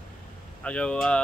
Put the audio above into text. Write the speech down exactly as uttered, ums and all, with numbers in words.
I go, uh,